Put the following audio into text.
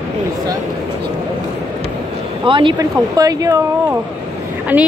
อ๋อ อันนี้เป็นของเปอร์โย อันนี้